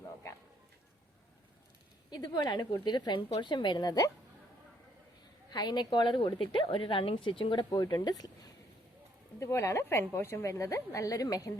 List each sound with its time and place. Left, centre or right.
2.0 s speech: left
2.8 s speech: left
5.5 s a woman's voice: left
7.7 s speech: left
9.4 s a woman's voice: left